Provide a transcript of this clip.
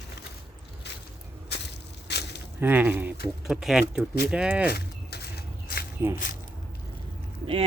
ปลูกทดแทนจุดนี้เด้อ นี่